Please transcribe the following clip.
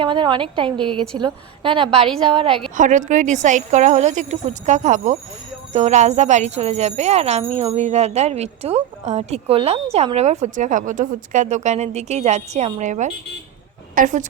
আমাদের অনেক টাইম লেগে গেছিলো। না না, বাড়ি যাওয়ার আগে হঠাৎ করে ডিসাইড করা হলো যে একটু ফুচকা খাবো। তো রাজদা বাড়ি চলে যাবে আর আমি, অভিদাদার বিট্টু ঠিক করলাম যে আমরা এবার ফুচকা খাবো। তো ফুচকার দোকানের দিকেই যাচ্ছি আমরা এবার। আর ফুচকা।